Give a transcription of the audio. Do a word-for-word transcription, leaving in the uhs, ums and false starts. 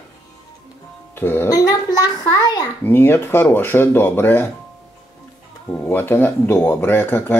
Так. Она плохая? Нет, хорошая, добрая. Вот она, добрая какая.